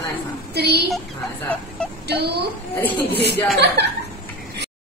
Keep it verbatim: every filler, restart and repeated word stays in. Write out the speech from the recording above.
Three, हाँ ऐसा। To. अरे गिर जा।